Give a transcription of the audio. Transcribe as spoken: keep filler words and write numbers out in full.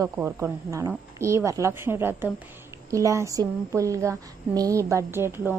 కోరుకుంటున్నాను. ఈ వరలక్ష్మి వ్రతం ఇలా సింపుల్గా మీ బడ్జెట్లో.